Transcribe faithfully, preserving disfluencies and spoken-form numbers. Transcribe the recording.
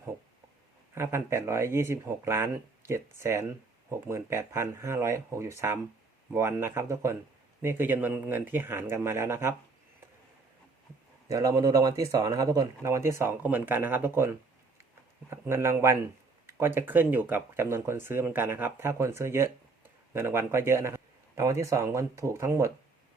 หก ห้าพันแปดร้อยยี่สิบหกล้านเจ็ดแสนหกหมื่นแปดพันห้าร้อยหกสิบสามวอนนะครับทุกคนนี่คือจำนวนเงินที่หารกันมาแล้วนะครับ เดี๋ยวเรามาดูรางวัลที่สองนะครับทุกคนรางวัลที่สองก็เหมือนกันนะครับ ทุกคน เงินรางวัลก็จะขึ้นอยู่กับจำนวนคนซื้อเหมือนกันนะครับ ถ้าคนซื้อเยอะ เงินรางวัลก็เยอะนะครับ รางวัลที่สองคนถูกทั้งหมด